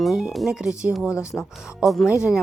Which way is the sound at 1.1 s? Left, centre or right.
Left.